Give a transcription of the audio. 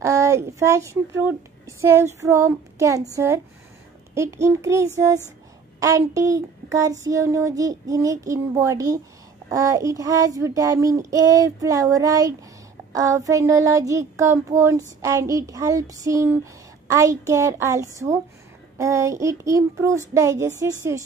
Passion fruit saves from cancer. It increases anti-carcinogenic in body. It has vitamin A, fluoride, phenologic compounds, and it helps in eye care also. It improves digestive system.